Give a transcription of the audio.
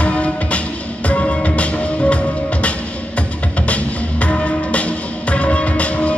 (no speech)